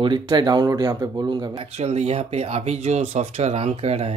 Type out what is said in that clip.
Retry download यहाँ पे बोलूँगा मैं। एक्चुअली यहाँ पे अभी जो सॉफ्टवेयर रन कर रहा है।